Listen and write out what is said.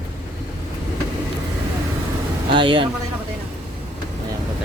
Ayan. Patay na, patay na. Ayan, patay.